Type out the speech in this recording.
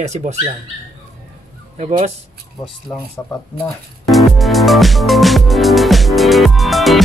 Si Boss lang. Eh, boss? Boss lang, sapat na.